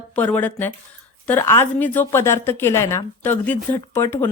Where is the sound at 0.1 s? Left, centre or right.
Centre.